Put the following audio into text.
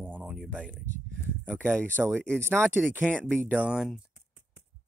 One on your baleage. Okay, so it's not that it can't be done.